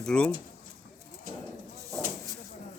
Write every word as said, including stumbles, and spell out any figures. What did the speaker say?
Room.